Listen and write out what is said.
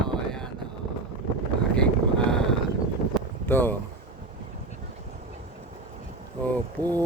Oh, ayan oh. Aking mga ito. Oh,